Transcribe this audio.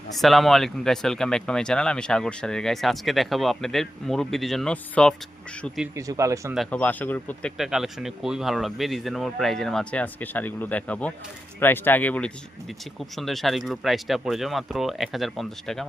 আসসালামু আলাইকুম guys, welcome back to my channel. আমি সাগর শাড়ির গাইস। আজকে দেখাবো আপনাদের মুরব্বীদের জন্য সফট সুতির কিছু কালেকশন দেখাবো। আশা করি প্রত্যেকটা কালেকশনই খুবই ভালো লাগবে। রিজনেবল প্রাইজের মাঝে আজকে শাড়িগুলো দেখাবো। প্রাইসটা আগে বলে দিচ্ছি, খুব সুন্দর শাড়িগুলোর প্রাইসটা পড়ে যাবে মাত্র 1050 টাকা।